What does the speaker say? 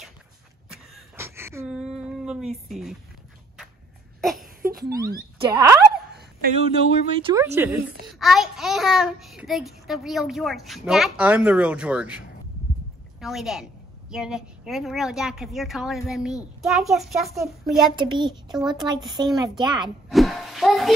Let me see. Dad? I don't know where my George is. I am the real George. No, Dad? I'm the real George. No, he didn't. You're the real Dad because you're taller than me. Dad just dressed me up to look like the same as Dad.